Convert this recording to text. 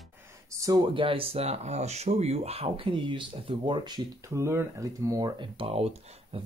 So guys, I'll show you how can you use the worksheet to learn a little more about